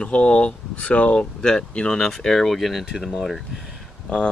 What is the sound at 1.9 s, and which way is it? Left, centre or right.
Speech, centre.